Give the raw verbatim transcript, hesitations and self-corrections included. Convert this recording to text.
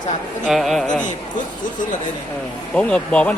เออเออเออ นี่สุดสุดสุดเลยนี่ เออผมก็บอกมัน